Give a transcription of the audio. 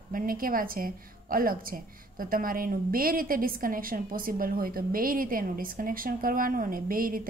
બંને કેવા છે? અલગ છે. તો તમારે એનું બે રીતે ડિસ્કનેક્શન પોસિબલ હોય તો બે રીતે એનું ડિસ્કનેક્શન કરવાનું અને બે રીતે.